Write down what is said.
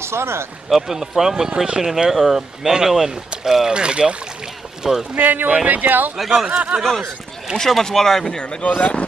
Up in the front with Christian and or Manuel and Miguel. Or Manuel and Miguel. Let go of this. Let go of this. We'll show how much water I have in here. Let go of that.